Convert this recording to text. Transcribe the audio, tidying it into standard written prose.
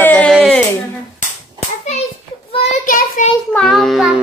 Voll Feest. Voll Feest, mama.